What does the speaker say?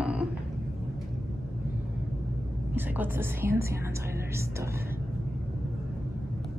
He's like, what's this hand sanitizer stuff?